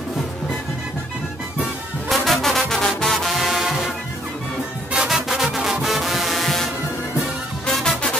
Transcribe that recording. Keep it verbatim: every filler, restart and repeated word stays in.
(no speech)